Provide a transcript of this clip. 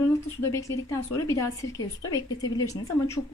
Karbonatlı suda bekledikten sonra bir daha sirkeli suda bekletebilirsiniz ama çok